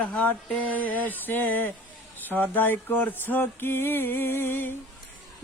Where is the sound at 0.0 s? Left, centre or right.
Left.